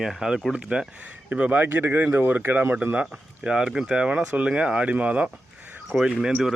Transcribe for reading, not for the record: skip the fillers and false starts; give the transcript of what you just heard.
அதை கொடுத்துட்டேன். இப்போ பாக்கி இருக்கிற இந்த ஒரு கிடா மட்டும்தான். யாருக்கும் தேவைன்னா சொல்லுங்கள். ஆடி மாதம் கோயிலுக்கு நேர்ந்து.